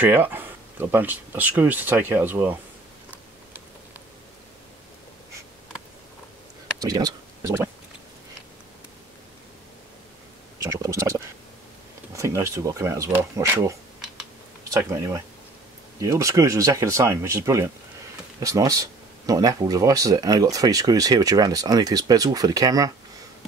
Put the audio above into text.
Out. Got a bunch of screws to take out as well. I think those two got to come out as well. Not sure. Let's take them out anyway. Yeah, all the screws are exactly the same, which is brilliant. That's nice. Not an Apple device, is it? And I've got three screws here which are around this underneath this bezel for the camera.